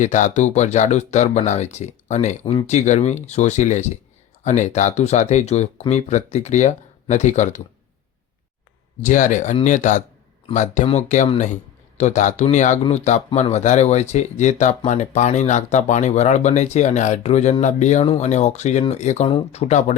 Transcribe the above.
જે ધાતુ ઉપર જાડું સ્તર બનાવે છે અને ઊંચી ગરમી શોષી લે છે અને ધાતુ સાથે જોખમી પ્રતિક્રિયા નથી કરતું. જ્યારે અન્ય માધ્યમો કેમ નહીં? તો ધાતુની આગનું તાપમાન વધારે હોય છે, જે તાપમાને પાણી નાખતા પાણી વરાળ બને છે અને હાઇડ્રોજનના બે અણુ અને ઓક્સિજનનું એક અણુ છૂટા પડે.